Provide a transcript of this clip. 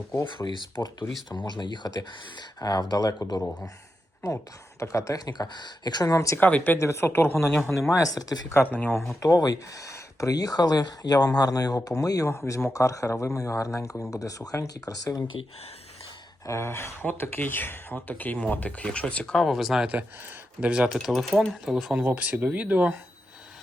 Кофру і спорттуристом можна їхати в далеку дорогу. Ну, от така техніка. Якщо він вам цікавий, 5900, торгу на нього немає, сертифікат на нього готовий. Приїхали, я вам гарно його помию, візьму кархера, вимию гарненько, він буде сухенький, красивенький. От такий мотик. Якщо цікаво, ви знаєте, де взяти телефон. Телефон в описі до відео.